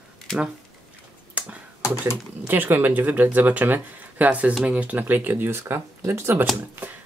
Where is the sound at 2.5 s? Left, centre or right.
Right.